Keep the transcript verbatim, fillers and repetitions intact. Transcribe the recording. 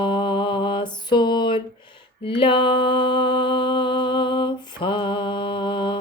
Sol, la, fa.